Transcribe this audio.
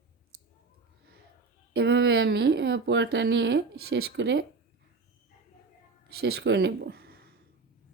এভাবে আমি পুরোটা নিয়ে শেষ করে নেব।